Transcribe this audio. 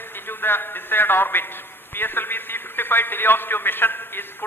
Into the desired orbit. PSLV C-55 Teleosteo mission is